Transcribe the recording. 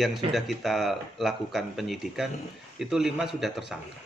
Yang sudah kita lakukan penyidikan itu 5 sudah tersangka.